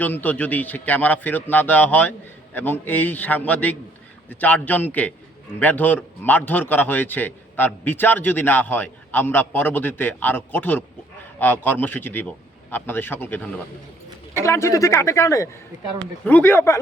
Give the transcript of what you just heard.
পর্যন্ত যদি সে ক্যামেরা ফেরত না দেওয়া হয় এবং এই সাংবাদিক চারজনকে বেধর মারধর করা হয়েছে তার বিচার যদি না হয়, আমরা পরবর্তীতে আরও কঠোর কর্মসূচি দিব। আপনাদের সকলকে ধন্যবাদ। লাঞ্ছিত থেকে হাতের কারণে রুগী।